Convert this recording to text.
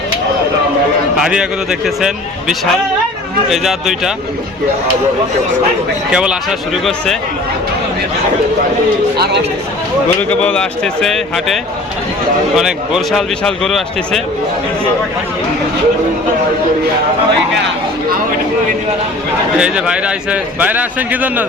Area গরু দেখতেছেন বিশাল, এই যা দুইটা কেবল আসা শুরু করছে। গরু কেবল আসতেছে হাটে, অনেক বর্ষাল বিশাল গরু আসতেছে। এই যে ভাইরা আইছে, ভাইরা আসছেন কি জন্য?